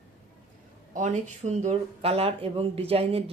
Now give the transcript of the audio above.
অনেক সুন্দর কালার এবং ডিজাইনের।